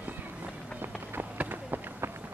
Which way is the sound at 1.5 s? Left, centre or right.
Right.